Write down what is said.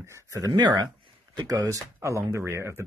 for the mirror that goes along the rear of the